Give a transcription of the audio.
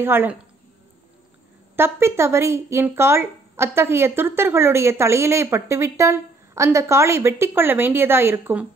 கரிகாலன். தப்பி தவறி என் கால் அத்தகைய துர்த்தர்களுடைய தலையிலே பட்டுவிட்டால் அந்த காலை வெட்டி கொள்ள வேண்டியதாயிருக்கும்.